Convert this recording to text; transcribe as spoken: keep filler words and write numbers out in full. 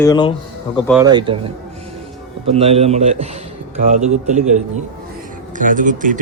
ക്ഷീണവും ഒക്കെ പാടായിട്ടാണ്. അപ്പം എന്തായാലും നമ്മുടെ കാത് കുത്തൽ കഴിഞ്ഞ് കാത് കുത്തിയിട്ട്.